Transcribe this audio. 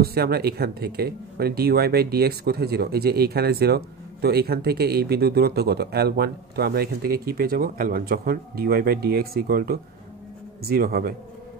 আমরা এখান থেকে, মানে dy by dx কোথায় জিরো? এই যে এইখানে জিরো। তো এখান থেকে এই বিন্দুর দূরত্ব কত? L1। তো আমরা এখান থেকে কি পেয়ে যাবো? L1, যখন dy by dx equal to 0 হবে।